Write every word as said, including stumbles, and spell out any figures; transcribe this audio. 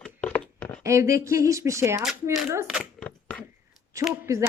Evdeki hiçbir şey atmıyoruz. Çok güzel.